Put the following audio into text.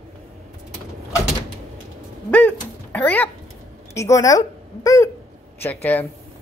Boot! Hurry up! You going out? Boot! Chicken.